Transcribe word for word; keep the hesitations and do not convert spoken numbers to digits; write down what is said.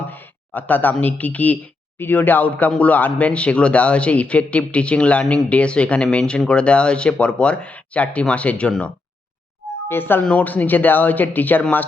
অর্থাৎ আপনি কী কী পিরিয়ডে আউটকামগুলো আনবেন সেগুলো দেওয়া হয়েছে। Effective teaching learning ডেসও এখানে মেনশন করে দেওয়া হয়েছে পরপর চারটি মাসের জন্য। স্পেশাল নোটস নিচে দেওয়া হয়েছে, টিচার মাস্ট।